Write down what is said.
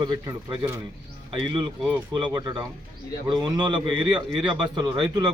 పెట్టిండు ప్రజలని. ఆ ఇల్లులు కూలగొట్టడం, ఇప్పుడు ఉన్నోళ్ళకు ఏరియా బస్తాలు రైతులకు.